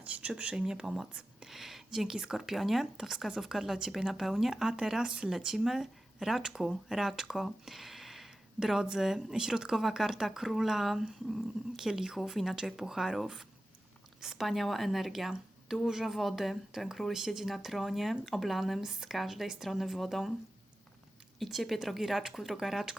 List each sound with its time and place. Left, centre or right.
0.0 s speech: right
0.7 s speech: centre
2.1 s speech: right
2.4 s speech: centre
5.0 s speech: right
5.3 s speech: centre
7.7 s a sound: centre
9.0 s speech: centre
14.3 s speech: centre
21.3 s speech: centre